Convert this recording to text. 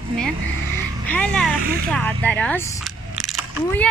هلا رح نطلع على الدرج. ويلا.